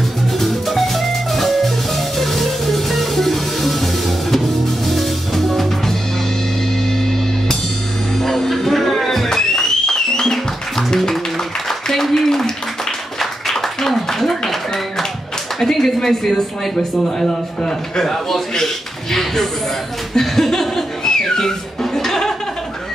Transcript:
Thank you. Oh, I love that song. I think it's mostly the slide whistle that I love, but... That was good. You were good with that. Thank you.